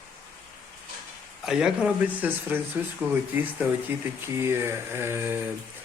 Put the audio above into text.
А як робиться з французького тіста оті такі?